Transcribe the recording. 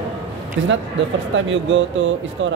This is not the first time you go to Istora.